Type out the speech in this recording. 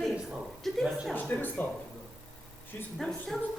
Чотири ставки. Чотири ставки, да. 6 Там ставок.